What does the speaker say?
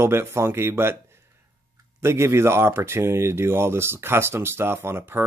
Bit funky, but they give you the opportunity to do all this custom stuff on a per